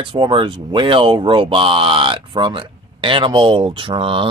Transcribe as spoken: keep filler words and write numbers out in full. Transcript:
Transformers Whale Robot from Animaltron.